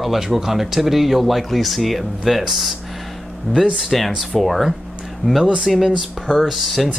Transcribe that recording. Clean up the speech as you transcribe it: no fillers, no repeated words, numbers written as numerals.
Electrical conductivity, you'll likely see this. This stands for millisiemens per